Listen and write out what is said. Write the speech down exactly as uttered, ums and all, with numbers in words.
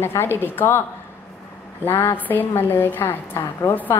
นะคะเด็กๆก็ ลากเส้นมาเลยค่ะจากรถไฟ